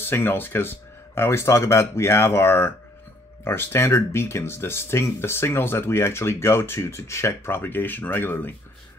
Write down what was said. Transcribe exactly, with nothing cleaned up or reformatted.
Signals, 'cause I always talk about we have our, our standard beacons, the, sting, the signals that we actually go to to check propagation regularly.